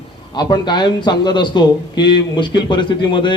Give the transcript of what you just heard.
आपण कायम सांगत असतो की मुश्किल परिस्थितीमध्ये.